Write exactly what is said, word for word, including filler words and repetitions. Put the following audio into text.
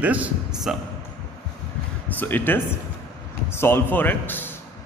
This sum. So it is solve for x.